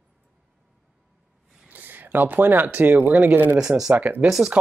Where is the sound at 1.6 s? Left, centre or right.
Right.